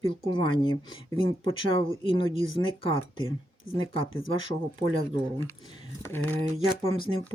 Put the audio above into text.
Спілкуванні. Він почав іноді зникати з вашого поля зору. Як вам з ним